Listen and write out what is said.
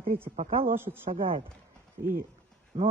Смотрите, пока лошадь шагает и